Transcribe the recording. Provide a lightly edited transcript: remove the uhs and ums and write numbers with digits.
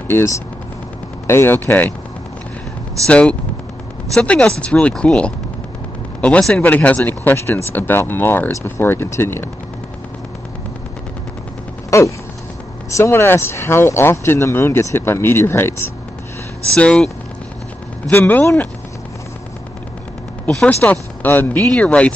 Is A-okay. So, something else that's really cool, unless anybody has any questions about Mars before I continue. Oh, someone asked how often the moon gets hit by meteorites. So, the moon, well, first off, meteorites